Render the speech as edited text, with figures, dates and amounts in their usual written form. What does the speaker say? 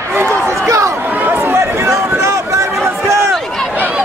Eagles, let's go! That's the way to get on it up, baby. Let's go!